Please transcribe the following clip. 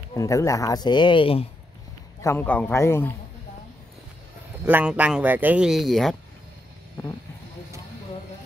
Thành thử là họ sẽ không còn phải lăn tăn về cái gì hết.